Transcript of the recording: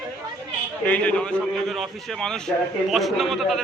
এই যে জনসংযোগের অফিসে মানুষ পছন্দ মতো তাদের।